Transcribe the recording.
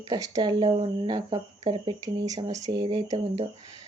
కష్టాల్లో ఉన్న పక్కన పెట్టి నీ సమస్య ఏదైతే ఉందో.